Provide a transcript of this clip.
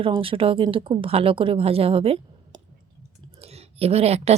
অংশটাও কিন্তু খুব ভালো করে ভাজা হবে। এবারে একটা